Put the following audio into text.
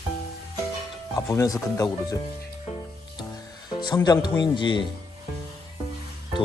아프면서 큰다고 그러죠. 성장통인지.